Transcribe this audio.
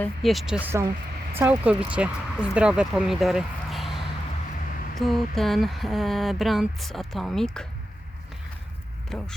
Jeszcze są całkowicie zdrowe pomidory. Tu ten Brand's Atomic. Proszę.